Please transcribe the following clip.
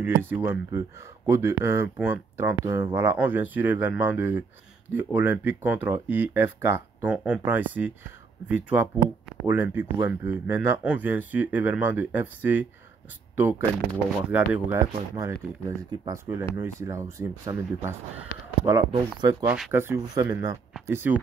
Ici, un peu. Code de 1.31. Voilà, on vient sur l'événement de Olympique contre IFK. Donc, on prend ici victoire pour Olympique ou un peu. Maintenant, on vient sur événement de FC Stocken. Regardez, regardez correctement les équipes parce que les noms ici, là aussi, ça me dépasse. Voilà, donc vous faites quoi? Qu'est-ce que vous faites maintenant? Ici, vous